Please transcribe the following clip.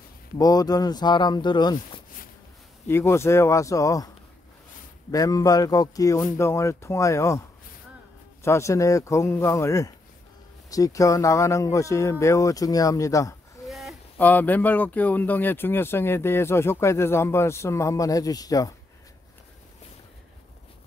모든 사람들은 이곳에 와서 맨발 걷기 운동을 통하여 자신의 건강을 지켜나가는 것이 매우 중요합니다. 맨발 걷기 운동의 중요성에 대해서, 효과에 대해서 한 말씀 한번 해주시죠.